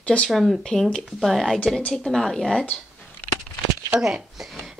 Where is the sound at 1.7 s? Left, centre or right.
Centre.